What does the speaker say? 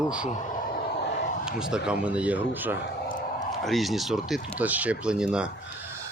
Грушу. Ось така в мене є груша. Різні сорти тут щеплені на.